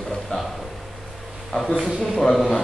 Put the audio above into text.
Trattato. A questo punto la domanda.